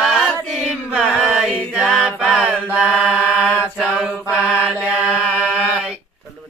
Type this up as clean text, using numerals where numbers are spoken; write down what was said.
तिम्बै जापाल्दा चौपाल्या।